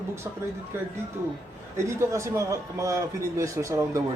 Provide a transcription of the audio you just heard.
Sa credit card dito. Eh dito kasi mga Filinvestors around the world.